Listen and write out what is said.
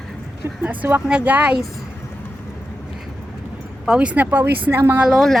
Aswak na, guys. Pawis na pawis na ang mga lola.